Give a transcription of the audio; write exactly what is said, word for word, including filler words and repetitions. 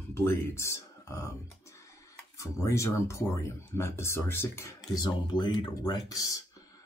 Blades um, from Razor Emporium, Matt Pisarcik, his own blade, Rex.